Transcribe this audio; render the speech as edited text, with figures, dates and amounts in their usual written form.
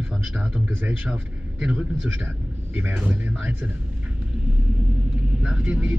Von Staat und Gesellschaft den Rücken zu stärken. Die Meldungen im Einzelnen. Nach den